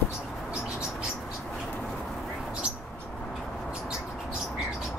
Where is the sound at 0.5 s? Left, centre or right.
Centre.